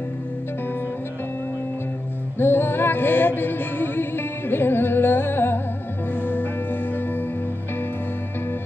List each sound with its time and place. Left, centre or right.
2.3 s music: left